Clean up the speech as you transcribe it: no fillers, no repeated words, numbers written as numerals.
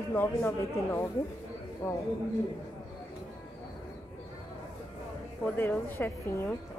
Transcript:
9,99. Ó. Poderoso Chefinho.